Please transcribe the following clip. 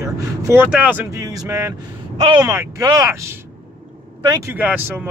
4,000 views, man. Oh my gosh. Thank you guys so much.